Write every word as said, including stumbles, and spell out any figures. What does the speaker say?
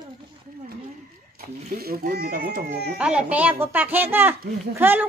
Ba là bé của bà khe cơ khơ.